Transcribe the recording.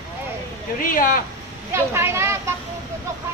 就你啊！要开啦。